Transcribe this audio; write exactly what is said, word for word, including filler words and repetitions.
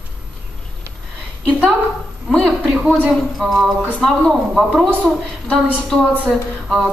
Итак, мы приходим к основному вопросу в данной ситуации.